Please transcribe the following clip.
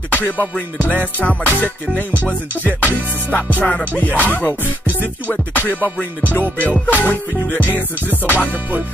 The crib, I ring the last time I checked, your name wasn't Jet Li, so stop trying to be a hero. Cause if you at the crib, I ring the doorbell, wait for you to answer just so I can put.